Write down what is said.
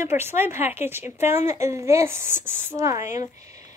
Super slime package and found this slime.